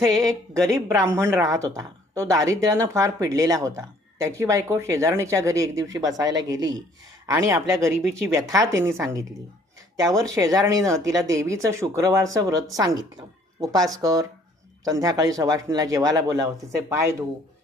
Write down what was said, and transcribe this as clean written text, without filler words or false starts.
ते एक गरीब ब्राह्मण राहत होता. तो दारिद्र्यानं फार पिडलेला होता. त्याची बायको शेजारणीच्या घरी एक दिवशी बसायला गेली आणि आपल्या गरिबीची व्यथा त्यांनी सांगितली. त्यावर शेजारणीनं तिला देवीचं शुक्रवारचं व्रत सांगितलं. उपास कर, संध्याकाळी सवाष्णीला जेवायला बोलावं, तिचे पाय धू.